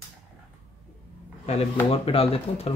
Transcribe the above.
पहले ब्लोअर पे डाल देता हूँ।